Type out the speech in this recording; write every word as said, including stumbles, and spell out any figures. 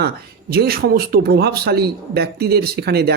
যে সমস্ত প্রভাবশালী ব্যক্তিদের সেখানে।